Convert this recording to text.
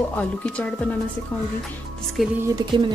आलू की चाट बनाना सिखाऊंगी, जिसके लिए ये देखिए मैंने।